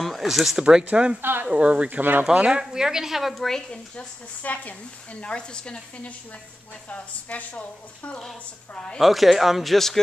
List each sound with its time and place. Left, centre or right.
0.0 s speech: centre
0.9 s speech: right
1.2 s speech: right
1.5 s speech: right
2.3 s speech: right
2.6 s a woman's voice: centre
3.4 s speech: centre
4.4 s speech: left
5.2 s speech: centre
6.9 s speech: left
8.7 s speech: centre
9.0 s speech: centre